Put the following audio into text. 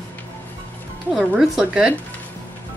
Oh, the roots look good.